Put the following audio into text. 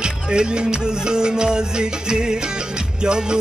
Elin kızı naziktir, gavur.